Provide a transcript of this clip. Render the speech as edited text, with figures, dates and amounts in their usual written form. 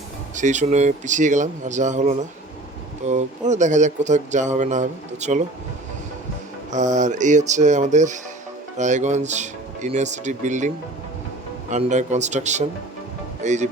সেই শুনে পিছিয়ে গেলাম, আর যাওয়া হলো না। তো পরে দেখা যাক কোথায় যাওয়া হবে না হবে। তো চলো, আর এই হচ্ছে আমাদের Raiganj university building under construction. এই যে।